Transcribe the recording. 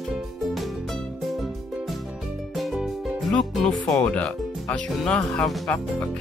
Look no further, as you now have Babcock.